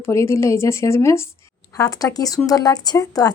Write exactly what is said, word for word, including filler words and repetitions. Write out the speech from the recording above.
পরিয়ে দিল। এই যে শেষমেশ হাতটা কি সুন্দর লাগছে। তো।